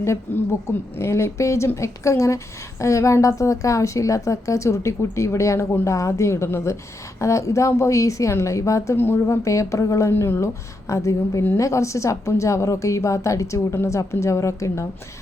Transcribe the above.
ബുക്കും പേജും ഒക്കെ ഇങ്ങനെ വേണ്ടാത്തതൊക്കെ ആവശ്യമില്ലാത്തതൊക്കെ ചുരുട്ടിക്കൂട്ടി ഇവിടെയാണ് കൊണ്ട് ആദ്യം ഇടുന്നത്. ഇതാകുമ്പോൾ ഈസിയാണല്ലോ. ഈ ഭാഗത്ത് മുഴുവൻ പേപ്പറുകൾ തന്നെ ഉള്ളൂ അധികം. പിന്നെ കുറച്ച് ചപ്പും ചവറൊക്കെ ഈ ഭാഗത്ത് അടിച്ചു കൂട്ടുന്ന ചപ്പും ചവറൊക്കെ ഉണ്ടാവും.